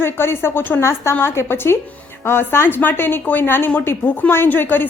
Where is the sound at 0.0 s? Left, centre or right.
Left.